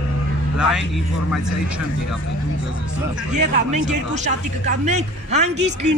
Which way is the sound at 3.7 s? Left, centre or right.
Right.